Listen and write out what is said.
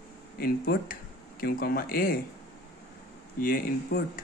Input Q comma A, ये input.